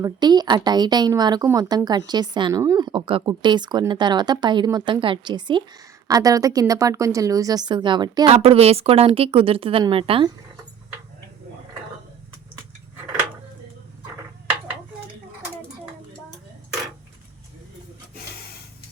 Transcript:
కాబట్టి ఆ టైట్ అయిన వరకు మొత్తం కట్ చేసాను. ఒక కుట్టు వేసుకున్న తర్వాత పైది మొత్తం కట్ చేసి ఆ తర్వాత కింద పాటు కొంచెం లూజ్ వస్తుంది కాబట్టి అప్పుడు వేసుకోవడానికి కుదురుతుంది అనమాట.